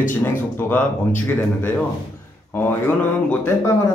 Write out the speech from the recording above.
진행 속도가 멈추게 되는데요. 이거는 뭐 땜빵을.